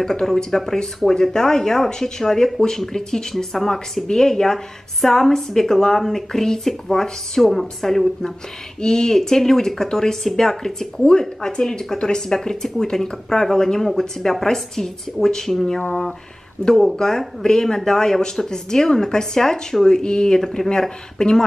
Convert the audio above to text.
Которая у тебя происходит, да, я вообще человек очень критичный сама к себе, я сама себе главный критик во всем абсолютно. И те люди, которые себя критикуют, а те люди, которые себя критикуют, они, как правило, не могут себя простить очень долгое время, да, я вот что-то сделаю, накосячу и, например, понимаю,